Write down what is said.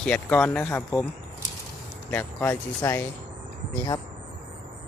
เขียดก่อนนะครับผม แล้วค่อยสิใส่ นี่ครับ